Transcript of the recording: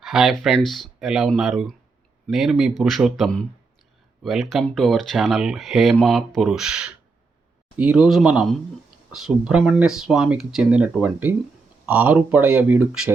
Hi friends, ఎలా ఉన్నారు? నేను మీ Purushottam. Welcome to our channel Hema Purush. ఈరోజు మనం సుబ్రహ్మణ్య స్వామికి చెందినటువంటి ఆరుపడైవీడు.